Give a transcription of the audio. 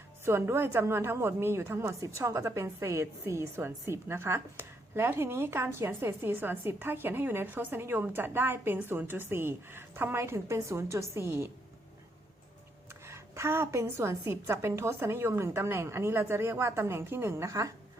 ส่วนด้วยจำนวนทั้งหมดมีอยู่ทั้งหมด 10 ช่องก็จะเป็นเศษ 4 ส่วน 10 นะคะ แล้วทีนี้การเขียนเศษ 4 ส่วน 10 ถ้าเขียนให้อยู่ในทศนิยมจะได้เป็น 0.4 ทำไมถึงเป็น 0.4 ถ้าเป็นส่วน 10 จะเป็นทศนิยม 1 ตำแหน่ง อันนี้เราจะเรียกว่าตำแหน่งที่ 1 นะคะ